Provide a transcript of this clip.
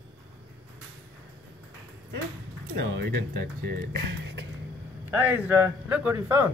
No, you don't touch it. Hi Ezra, look what we found.